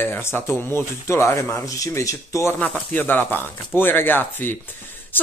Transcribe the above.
Era stato molto titolare, Marusic invece torna a partire dalla panca. Poi ragazzi,